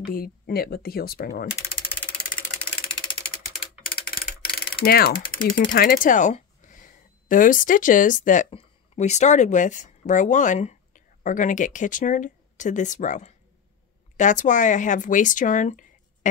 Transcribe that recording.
Be knit with the heel spring on. Now, you can kind of tell those stitches that we started with, row 1, are going to get Kitchenered to this row. That's why I have waste yarn.